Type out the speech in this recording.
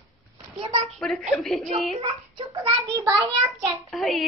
Ya bak. Bırakın beni. Çok güzel, çok güzel bir banyo yapacaksın. Hayır.